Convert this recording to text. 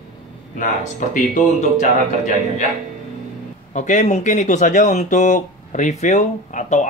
Nah, seperti itu untuk cara kerjanya ya. Oke, mungkin itu saja untuk review atau